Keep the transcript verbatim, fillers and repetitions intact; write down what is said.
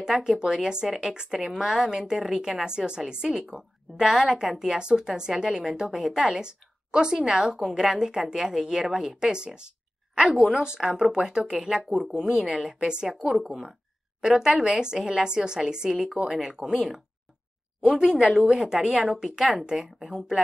Que podría ser extremadamente rica en ácido salicílico, dada la cantidad sustancial de alimentos vegetales cocinados con grandes cantidades de hierbas y especias. Algunos han propuesto que es la curcumina en la especia cúrcuma, pero tal vez es el ácido salicílico en el comino. Un vindaloo vegetariano picante es un plato.